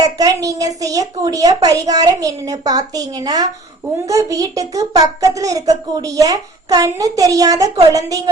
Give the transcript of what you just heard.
நீங்க செய்யக்கூடிய பரிகாரம் என்னன்னு பாத்தீங்கன்னா, உங்க வீட்டுக்கு பக்கத்துல இருக்கக்கூடிய கண்ணு தெரியாத குழந்தைங்க.